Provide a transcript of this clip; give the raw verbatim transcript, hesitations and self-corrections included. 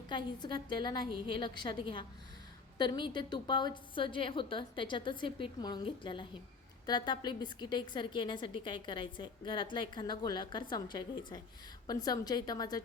काहीच घातलेलं नाही हे लक्षात घ्या. तर मी इथे तुपाचं जे होतं त्याच्यातच हे पीठ मळून घेतलेलं आहे. तर आता आपली बिस्किटं एकसारखी येण्यासाठी काय करायचं आहे, घरातला एखादा गोलाकार चमचा घ्यायचा आहे. पण चमचा इथं माझा.